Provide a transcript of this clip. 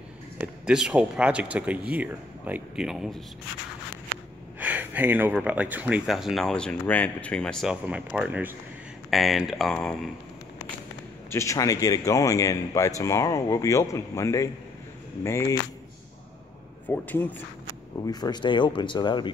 This whole project took a year, like, you know, just paying over about like $20,000 in rent between myself and my partners, and just trying to get it going. And by tomorrow, we'll be open. Monday, May 14th will be first day open, so that'll be